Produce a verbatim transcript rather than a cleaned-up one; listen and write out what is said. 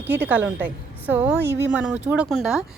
కీటకాలు ఉంటాయి. సో ఇవి మనం చూడకుండా.